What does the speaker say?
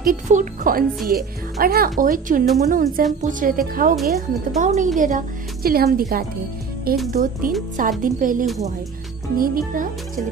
Packet food कौन सी है। और हाँ, ओए चुन्नू मुन्नू, उनसे हम पूछ रहे थे खाओगे, हमें तो भाव नहीं दे रहा। चलिए हम दिखाते हैं। 1 2 3 7 दिन पहले हुआ है, नहीं दिख रहा। चलिए।